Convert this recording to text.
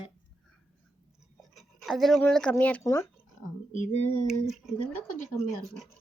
அதில் முள்ளு கம்மியாக இருக்குமா? இதை விட கொஞ்சம் கம்மியாக இருக்கும்.